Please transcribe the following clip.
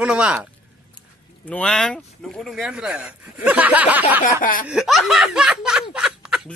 नामा? नङा। नंगौ नंनाया होनब्रा।